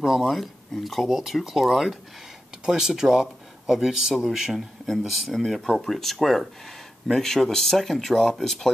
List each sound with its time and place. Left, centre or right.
0.0 s speech: centre
2.6 s speech: centre